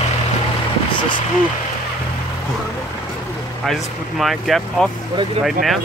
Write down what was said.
So cool. I just put my cap off right now.